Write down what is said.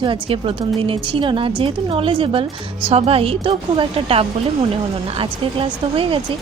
আজকে প্রথম দিনে ছিল না, যেহেতু নলেজেবল সবাই, তো খুব একটা টাফ বলে মনে হলো না। আজকের ক্লাস তো হয়ে গেছে।